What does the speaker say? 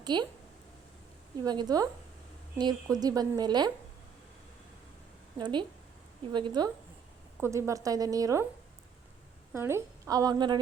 ಹಾಕಿ ಇವಾಗಿದು ನೀರು ಕುದಿ ಬಂದಮೇಲೆ ನೋಡಿ, ಇವಾಗಿದು ಕುದಿ ಬರ್ತಾಯಿದೆ ನೀರು ನೋಡಿ. ಆವಾಗಲೇ ರೆಡಿ.